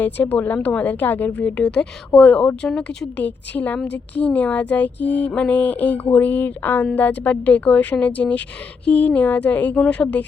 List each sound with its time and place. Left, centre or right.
0.0 s a woman's voice: left